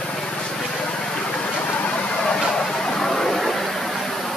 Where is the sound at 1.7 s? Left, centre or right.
Left.